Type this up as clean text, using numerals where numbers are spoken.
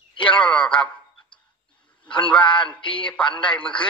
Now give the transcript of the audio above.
เที่ยงแล้วเหรอครับ เพิ่นว่าพี่ฝันได้เมื่อคื